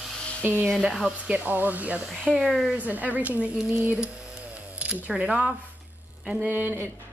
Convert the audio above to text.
And it helps get all of the other hairs and everything that you need. You turn it off, and then it